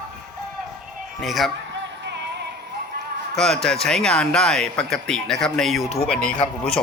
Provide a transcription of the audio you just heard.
นี่ครับ ก็จะใช้งานได้ปกตินะครับใน YouTube อันนี้ครับคุณผู้ชม